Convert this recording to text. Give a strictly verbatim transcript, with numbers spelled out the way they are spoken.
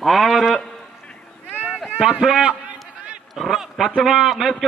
और पांचवा पांचवा मैच के।